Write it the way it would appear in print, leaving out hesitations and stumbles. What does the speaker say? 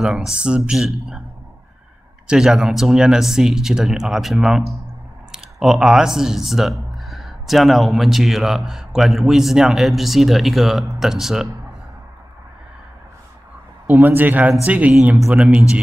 上 4b，再加上中间的 c 就等于 r 平方，而 r 是已知的，这样呢，我们就有了关于未知量 ABC 的一个等式。我们再看这个阴影部分的面积。